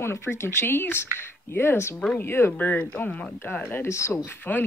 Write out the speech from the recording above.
Want a freaking cheese? Yes, bro. Yeah, bro. Oh my god, that is so funny.